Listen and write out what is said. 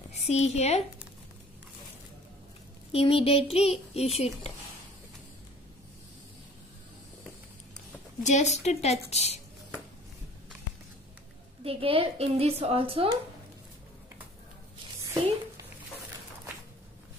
See here, immediately you should just touch. They gave in this also. See.